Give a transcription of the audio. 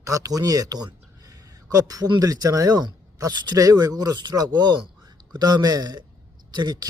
다 돈이에요, 돈. 그 부품들 있잖아요. 다 수출해요. 외국으로 수출하고, 그 다음에 저기.